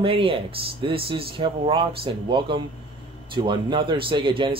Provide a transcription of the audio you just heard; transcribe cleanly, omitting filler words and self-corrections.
Maniacs, this is Kevil Rocks and welcome to another Sega Genesis.